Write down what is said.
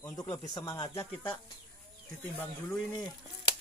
Untuk lebih semangatnya kita ditimbang dulu ini.